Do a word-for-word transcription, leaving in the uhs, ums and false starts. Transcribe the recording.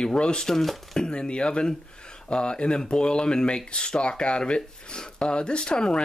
Roast them in the oven uh, and then boil them and make stock out of it. Uh, this time around,